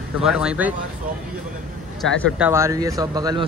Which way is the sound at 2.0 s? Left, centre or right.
Centre.